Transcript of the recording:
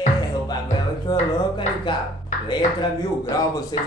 O bagulho é muito louco aí, cara. Letra mil grau, vocês.